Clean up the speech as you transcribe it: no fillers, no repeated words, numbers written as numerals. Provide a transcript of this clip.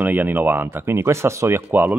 Negli anni 90. Quindi questa storia qua l'ho